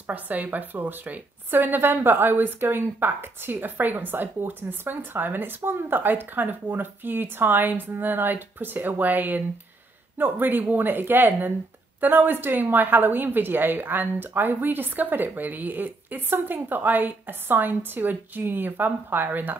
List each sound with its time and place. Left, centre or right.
0.0 s a woman's voice: right